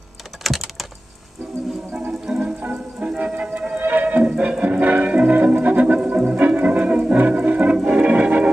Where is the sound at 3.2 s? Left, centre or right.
Right.